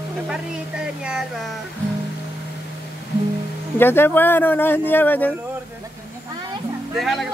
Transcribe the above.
Chaparrita de mi alma. Ya se fueron las nieves de... Déjala.